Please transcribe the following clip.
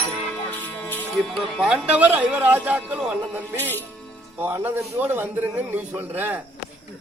இப்ப பாண்டவர் ஐவர் ராஜாக்களும் அண்ணன் தம்பி, உன் அண்ணன் தம்பியோடு வந்துருங்கன்னு நீ சொல்ற.